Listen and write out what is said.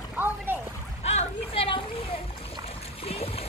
Over there. Oh, he said over here. See?